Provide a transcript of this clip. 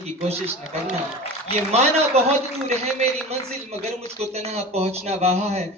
की कोशिश न करना। ये माना बहुत दूर है मेरी मंजिल, मगर मुझको तन्हा पहुंचना वहां है।